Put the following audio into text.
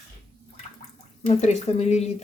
На 300 мл.